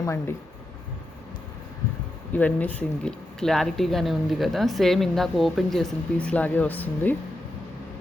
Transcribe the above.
అండి. ఇవన్నీ సింగిల్. క్లారిటీగానే ఉంది కదా, సేమ్ ఇందాక ఓపెన్ చేసిన పీస్ లాగే వస్తుంది.